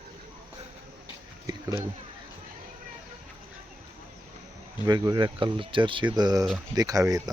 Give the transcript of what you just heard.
इकडं वेगवेगळ्या कल्चरचे देखावे येतात.